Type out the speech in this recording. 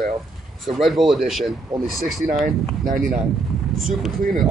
It's the Red Bull edition, only $69.99. Super clean and